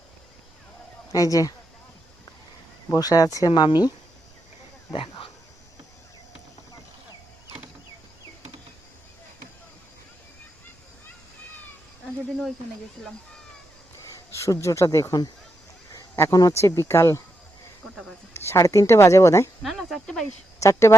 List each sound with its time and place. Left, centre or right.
1.1 s speech: left
2.9 s speech: left
4.9 s dog: left
14.3 s speech: left
16.3 s speech: left
18.3 s speech: left
19.6 s a sound: centre
20.6 s speech: left